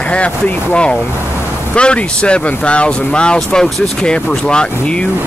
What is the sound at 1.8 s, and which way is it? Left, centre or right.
Speech, centre.